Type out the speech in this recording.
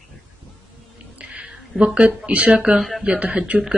वक़्त ईशा का या तहज्जुद का।